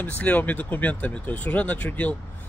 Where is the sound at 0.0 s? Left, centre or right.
Centre.